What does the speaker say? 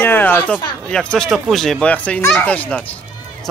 Nie, ale to jak coś to później, bo ja chcę innym też dać.